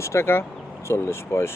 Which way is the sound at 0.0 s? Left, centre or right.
Left.